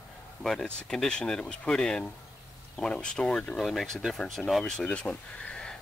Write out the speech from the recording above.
But it's the condition that it was put in when it was stored that really makes a difference. And obviously this one